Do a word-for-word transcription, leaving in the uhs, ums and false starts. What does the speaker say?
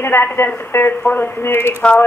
Of Academic Affairs, Portland Community College.